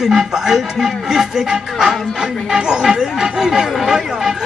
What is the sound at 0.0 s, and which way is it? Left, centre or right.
Speech, centre.